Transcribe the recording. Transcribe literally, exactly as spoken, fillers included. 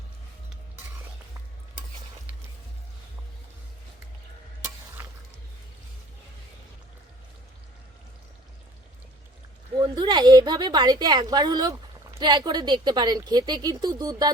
বন্ধুরা, এইভাবে বাড়িতে একবার হলেও ট্রাই করে দেখতে পারেন, খেতে কিন্তু দুর্দান্ত।